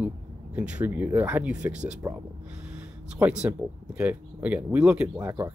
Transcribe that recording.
Contribute? How do you fix this problem? It's quite simple, okay? Again, we look at BlackRock.